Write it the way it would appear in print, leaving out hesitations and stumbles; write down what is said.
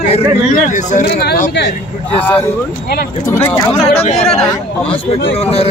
పేరు ఇంక్లూడ్ చేశారు, నా పాప పేరు ఇంక్లూడ్ చేశారు. హాస్పిటల్లో ఉన్నారు.